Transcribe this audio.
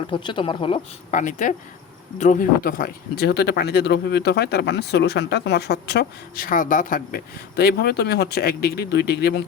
হচ্ছে তোমার হলো পানিতে দ্রবীভূত হয়। যেহেতু এটা পানিতে দ্রবীভূত হয়, তার মানে সলিউশনটা তোমার স্বচ্ছ সাদা থাকবে। তো এইভাবে তুমি হচ্ছে 1 ডিগ্রি, 2 ডিগ্রি এবং